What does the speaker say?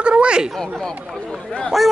Away. Why you